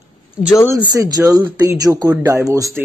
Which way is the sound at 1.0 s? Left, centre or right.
Right.